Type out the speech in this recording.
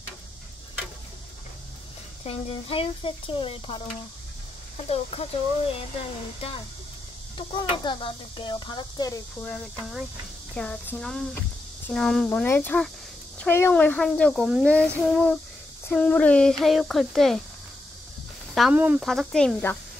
자, 이제 사육 세팅을 바로 하도록 하죠. 얘들은 일단 뚜껑에다 놔둘게요. 바닥재를 보여야 하기 때문에 제가 지난번에 촬영을 한 적 없는 생물을 사육할 때 남은 바닥재입니다.